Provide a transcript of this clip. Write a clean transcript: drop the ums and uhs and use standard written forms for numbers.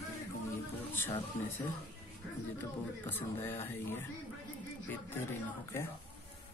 ये बहुत शार्पनेस है, मुझे तो बहुत पसंद आया है ये, बेहतरीन हो गया।